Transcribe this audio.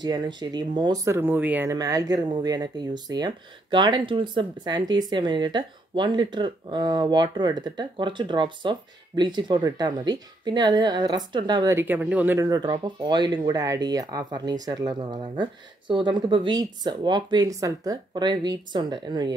ചെയ്യാനും ശരി, MOS remove ചെയ്യാനും ആൽഗ റിമൂവ് ചെയ്യാനൊക്കെ യൂസ് ചെയ്യാം. Garden tools sanitise ചെയ്യാൻ വേണ്ടിയിട്ട് 1 ലിറ്റർ വാട്ടറും എടുത്തിട്ട് കുറച്ച് drops of bleaching powder ഇട്ടാൽ മതി. പിന്നെ അത് റസ്റ്റ് ഉണ്ടാവാതിരിക്കാൻ വേണ്ടി 1-2 ഡ്രോപ്പ് ഓഫ് ഓയിലും കൂടെ ആഡ് ചെയ്യുക ആ ഫർണിച്ചറിലെന്നുള്ളതാണ്. സോ നമുക്കിപ്പോൾ വീഡ്സ്, വാക്ക് വേയിൽ സ്ഥലത്ത് കുറേ വീഡ്സ് ഉണ്ട് എന്ന് വിചാരിക്കും.